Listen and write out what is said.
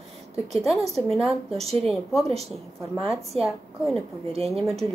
Dok je danas dominantno širenje pogrešnih informacija kao i nepovjerenje među ljudima.